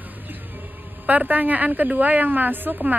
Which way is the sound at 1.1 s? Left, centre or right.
Right.